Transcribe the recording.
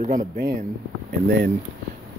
You're going to bend and then